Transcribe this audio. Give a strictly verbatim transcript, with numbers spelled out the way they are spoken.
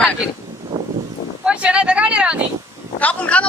पैसे नाही तर गाडी राहून दे. कापून खाणार.